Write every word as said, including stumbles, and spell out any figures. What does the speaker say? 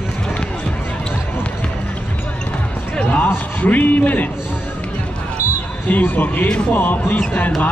Last three minutes. Teams for game four, please stand by.